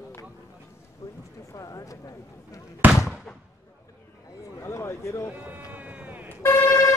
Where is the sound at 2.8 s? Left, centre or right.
Right.